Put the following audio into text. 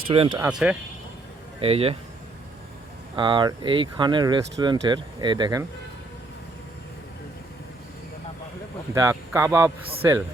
Restaurant আছে এই যে, আর এইখানের রেস্টুরেন্টের এই দেখেন the kebab sell.